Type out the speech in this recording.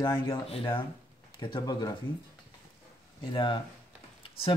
Triangle إلى ك topography إلى.